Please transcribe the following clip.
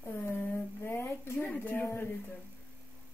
Ben, que dalle. Toujours pas d'étoiles.